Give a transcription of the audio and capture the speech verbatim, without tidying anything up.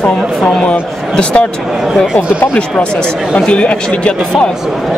From, from uh, the start uh, of the publish process until you actually get the files.